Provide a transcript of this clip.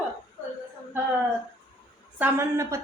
सामान्य.